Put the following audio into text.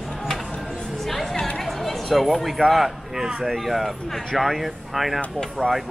So what we got is a giant pineapple fried